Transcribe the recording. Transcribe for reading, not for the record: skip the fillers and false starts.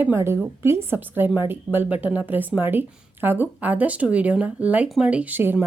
ಮಾಡಿರು please subscribe ಮಾಡಿ, bell ಬಟನ್ನ ಪ್ರೆಸ್ ಮಾಡಿ ಹಾಗೂ ಆದಷ್ಟು ವಿಡಿಯೋನ ಲೈಕ್ ಮಾಡಿ, ಶೇರ್ ಮಾಡಿ.